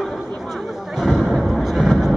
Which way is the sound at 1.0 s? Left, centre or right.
Centre.